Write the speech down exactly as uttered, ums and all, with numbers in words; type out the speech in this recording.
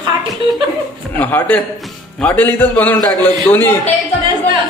Hotel hotel इथंच बनवून टाकलं दोन्ही.